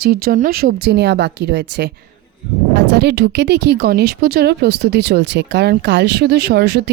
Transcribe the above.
জন্য সবজি নেওয়া বাকি রয়েছে। বাজারে ঢুকে দেখি গণেশ পুজোরও প্রস্তুতি চলছে, কারণ কাল শুধু সরস্বতী।